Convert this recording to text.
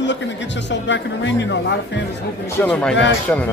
Looking to get yourself back in the ring, you know, a lot of fans is hoping to chilling right now, chilling.